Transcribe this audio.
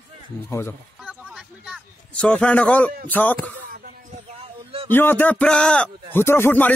হ'ব যাওক। চ' ফ্ৰেণ্ডসকল চাওক, ইহঁতে প্ৰায় 17 ফুট মাৰি।